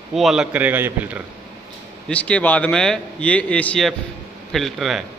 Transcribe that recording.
वो अलग करेगा ये फिल्टर। इसके बाद में ये ACF filter है।